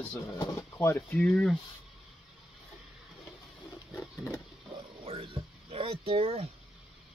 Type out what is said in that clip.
There's quite a few. Where is it? Right there.